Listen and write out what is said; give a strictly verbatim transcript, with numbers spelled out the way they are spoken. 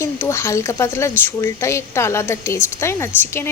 কিন্তু হালকা পাতলা ঝোলটাই একটা আলাদা টেস্ট, তাই না? চিকেনের।